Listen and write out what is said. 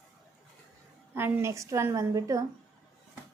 And next one ಬಂದುಬಿಟ್ಟು.